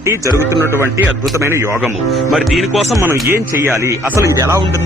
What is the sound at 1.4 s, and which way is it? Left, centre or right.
Speech, right.